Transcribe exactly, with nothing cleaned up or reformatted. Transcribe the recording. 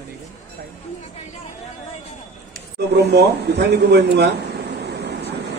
ब्रह्म बिथांनि गुबै मुङा।